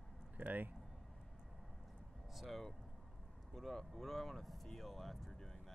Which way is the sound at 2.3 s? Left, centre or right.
Centre.